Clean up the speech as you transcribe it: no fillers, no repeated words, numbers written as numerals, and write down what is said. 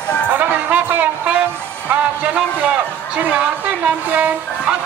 啊，咱的五股王宫啊，前往着新营镇南殿啊。